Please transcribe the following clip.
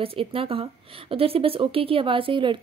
बस इतना कहा। उधर से बस ओके की आवाज़ आई। लड़की।